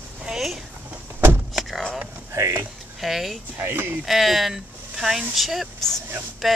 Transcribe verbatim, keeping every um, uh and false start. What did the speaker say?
Hay, straw, Hay. Hay, Hay. And pine chips. Yep.